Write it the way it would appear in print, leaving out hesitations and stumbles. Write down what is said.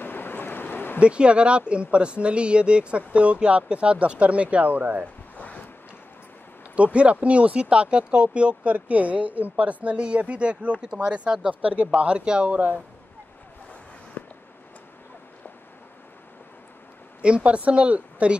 देखिए, अगर आप इम्पर्सनली ये देख सकते हो कि आपके साथ दफ्तर में क्या हो रहा है, तो फिर अपनी उसी ताकत का उपयोग करके इम्पर्सनली ये भी देख लो कि तुम्हारे साथ दफ्तर के बाहर क्या हो रहा है। इम्पर्सनल तरीके।